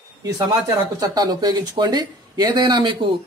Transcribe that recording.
ఈ సమాచార హక్కు చట్టాన్ని ఉపయోగించుకోండి. ఏదైనా మీకు